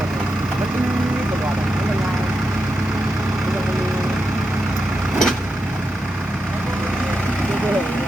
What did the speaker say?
มันอืดตลอดอะมันยังไง มันยังมี